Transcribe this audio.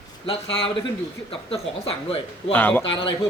ราคามันจะขึ้นอยู่กับเจ้าของสั่งด้วยว่าต้องการอะไรเพิ่ม